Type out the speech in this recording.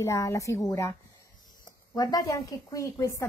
La figura. Guardate anche qui questa.